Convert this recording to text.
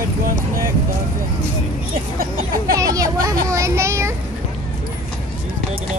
Which one's next, Doctor? Can I get one more in there? She's picking up.